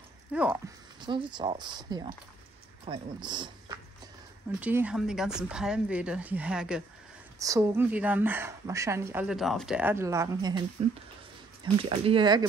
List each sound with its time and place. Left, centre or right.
0.3 s a woman's voice: centre
11.6 s a woman's voice: centre